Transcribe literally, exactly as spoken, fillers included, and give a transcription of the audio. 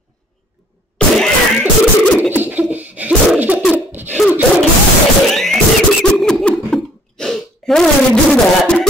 I don't even do that.